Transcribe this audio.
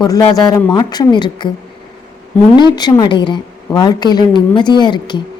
பொருளாதார மாற்றம் இருக்குது, முன்னேற்றம் அடைகிறேன், வாழ்க்கையில் நிம்மதியாக இருக்கேன்.